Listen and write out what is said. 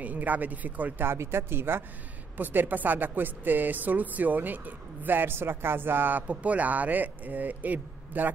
In grave difficoltà abitativa, poter passare da queste soluzioni verso la casa popolare e dalla